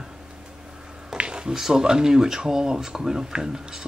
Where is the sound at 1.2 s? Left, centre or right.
Right.